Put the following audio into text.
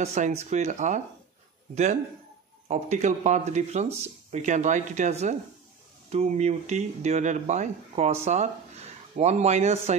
Sin square r. Then optical path difference, we can write it as a 2 mu t divided by cos r, 1 minus sin.